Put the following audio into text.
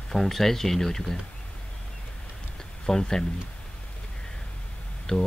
Font size change हो चुका है, फॉन्ट फैमिली। तो।